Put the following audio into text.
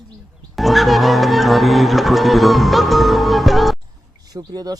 অসহায় নারীর প্রতিবেদন। সুপ্রিয়।